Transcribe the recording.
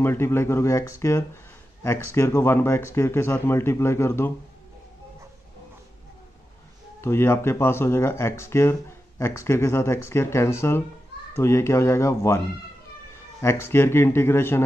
Multiply करोगे x square, x square को 1 by x square के साथ मल्टीप्लाई कर दो तो ये आपके पास हो जाएगा x square, x square के साथ x square cancel, तो ये क्या हो जाएगा 1। एक्स स्क्वायर की इंटीग्रेशन।